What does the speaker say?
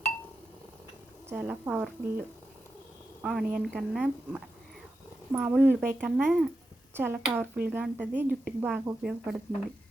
చాలా powerful. Onion కన్నా, మామూలు ఉల్లిపాయ కన్నా చాలా పవర్ఫుల్గా ఉంటుంది. జుట్టుకి బాగా ఉపయోగపడుతుంది.